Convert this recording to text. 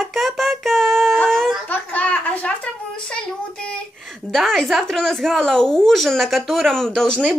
Пока-пока! Пока! А завтра будут салюты. Да, и завтра у нас гала-ужин, на котором должны